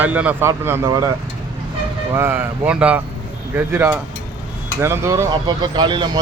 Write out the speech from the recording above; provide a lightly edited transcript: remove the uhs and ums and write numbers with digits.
காலையில் நான் சாப்பிட்டேன் அந்த வடை, போண்டா, கஜிரா தினந்தோறும் அப்பப்போ காலையில்.